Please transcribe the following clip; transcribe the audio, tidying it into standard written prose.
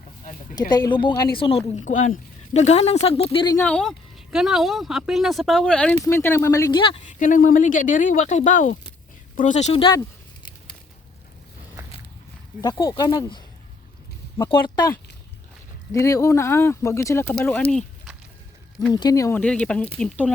Kita ilubong ani sunod ug kuan. Daghan ang sagbot diri nga oh. Kana oh, apil na sa flower arrangement kanang mamaligya diri wa kay baw. Pero sa syudad. Dako ka nag makwarta. Diri oh na ah, wag gyud sila kabalo ani. Kini oh, diri gipang imton.